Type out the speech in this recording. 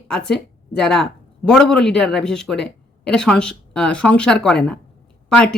আছে যারা বড় বড় লিডাররা বিশেষ করে, এরা সংসার করে না, পার্টি।